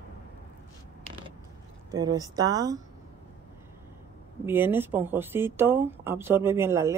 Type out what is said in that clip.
Pero está bien esponjosito, absorbe bien la leche.